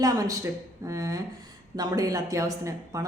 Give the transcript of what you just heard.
മനുഷ്യരും നമ്മുടെ കയ്യിൽ അത്യാവശ്യത്തിന് പണം.